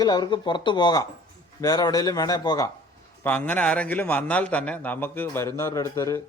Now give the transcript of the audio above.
അവർക്ക് പുറത്ത് പോകാം, വേറെ എവിടെയെങ്കിലും വേണേൽ പോകാം. അപ്പം അങ്ങനെ ആരെങ്കിലും വന്നാൽ തന്നെ നമുക്ക് വരുന്നവരുടെ അടുത്തൊരു